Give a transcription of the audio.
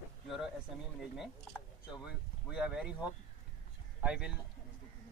Euro SME Management. So we are very hope I will.